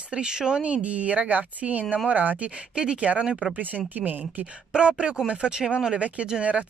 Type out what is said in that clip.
Striscioni di ragazzi innamorati che dichiarano i propri sentimenti, proprio come facevano le vecchie generazioni.